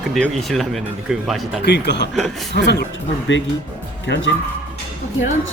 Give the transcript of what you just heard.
근데 여기 신라면은 그 맛이 달라. 그러니까 항상 그래. 배기 계란찜. 계란찜.